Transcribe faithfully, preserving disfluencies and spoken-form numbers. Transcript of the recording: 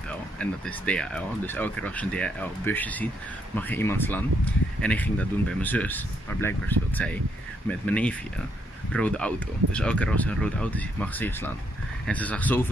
En dat is D H L. Dus elke keer als je een D H L busje ziet, mag je iemand slaan. En ik ging dat doen bij mijn zus. Maar blijkbaar speelt zij met mijn neefje rode auto. Dus elke keer als ze een rode auto ziet, mag ze je slaan. En ze zag zoveel.